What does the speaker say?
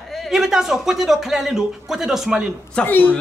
I bɛ taa sɔrɔ côté dɔ kalayalen don, côté dɔ sumalen don.